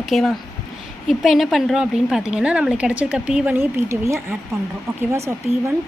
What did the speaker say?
ஓகேவா? இப்போ என்ன பண்ணுறோம் அப்படின்னு பார்த்தீங்கன்னா, நம்மளுக்கு கிடச்சிருக்க பி ஒனையும் பி டூவையும் ஆட் பண்ணுறோம். ஓகேவா? So P1.